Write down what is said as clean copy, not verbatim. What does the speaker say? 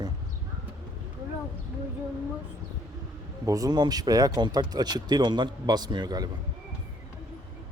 Bozulmuş. Bozulmamış veya kontakt açık değil, ondan basmıyor galiba.